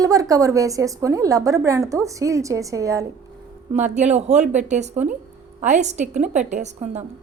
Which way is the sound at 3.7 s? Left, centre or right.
Right.